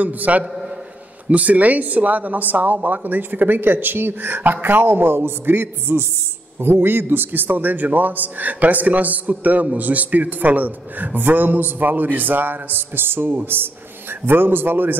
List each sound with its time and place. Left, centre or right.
0.0 s a man's voice: right